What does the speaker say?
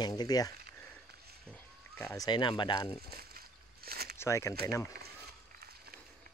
ห้งจักเทื่อ ก็อาศัยน้ำบาดาลซอยกันไปนำ